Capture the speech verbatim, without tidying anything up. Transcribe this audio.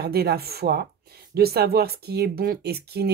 Garder la foi, de savoir ce qui est bon et ce qui n'est